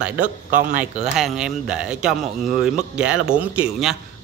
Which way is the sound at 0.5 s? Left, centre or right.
Right.